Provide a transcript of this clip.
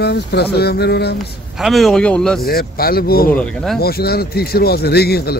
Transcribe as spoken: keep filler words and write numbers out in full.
Простой ham beraveramiz. Hamma yo'g'iga xullas По-любому. Bo'laverar ekan, a? Mashinani tekshirib olsin, rentgen qilib.